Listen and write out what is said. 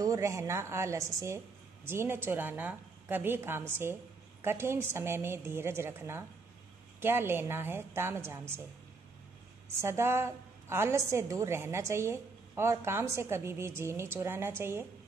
दूर रहना आलस से, जी न चुराना कभी काम से, कठिन समय में धीरज रखना, क्या लेना है ताम झाम से। सदा आलस से दूर रहना चाहिए और काम से कभी भी जी नहीं चुराना चाहिए।